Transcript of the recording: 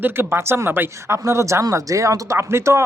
বাঁচান না ভাই, আপনারা যান না, যে অন্তত আপনি তো।